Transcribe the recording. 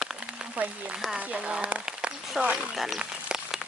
ข่อยเห็น ขาก็ยาว ซ้อนกัน